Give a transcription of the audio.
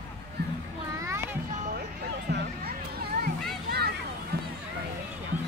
Mooi,